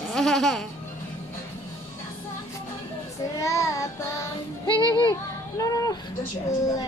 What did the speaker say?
Hey, hey, hey! No, no, no.